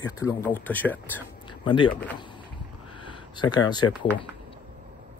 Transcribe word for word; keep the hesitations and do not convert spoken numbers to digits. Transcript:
Jättelångt, åtta tjugoett. Men det gör vi då. Sen kan jag se på.